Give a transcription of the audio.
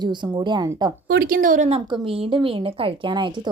ജ്യൂസും കൂടിയാണ് കേട്ടോ. കുടിക്കും തോറും നമുക്ക് വീണ്ടും വീണ്ടും കഴിക്കാനായിട്ട്.